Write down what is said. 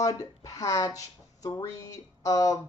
Patch 3 of